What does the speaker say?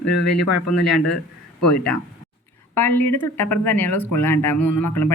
ഒരു വലിയ കുഴപ്പമൊന്നുമില്ലാണ്ട് പോയിട്ടാണ്. പള്ളിയുടെ തൊട്ടപ്പുറത്ത് തന്നെയുള്ള സ്കൂളിലാണ് കേട്ടോ മൂന്ന് മക്കളും.